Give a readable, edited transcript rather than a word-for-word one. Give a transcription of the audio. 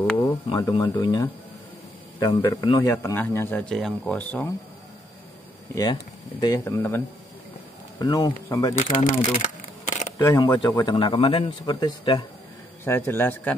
Madu-madunya udah hampir penuh ya, tengahnya saja yang kosong ya. Itu ya teman-teman, penuh sampai di sana itu. Udah yang pojok-pojok. Nah, kemarin seperti sudah saya jelaskan.